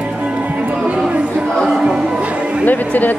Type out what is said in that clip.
Nu är vi till.